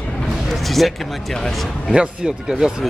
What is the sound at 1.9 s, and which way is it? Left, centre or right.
Speech, centre.